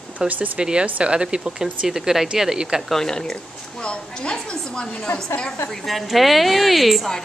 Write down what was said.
Post this video so other people can see the good idea that you've got going on here. Well, Jasmine's the one who knows every vendor Hey! in here inside.